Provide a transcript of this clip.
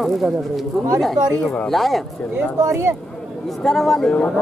बारिश तो आ रही है, लाए तो आ रही है इस तरह वाली।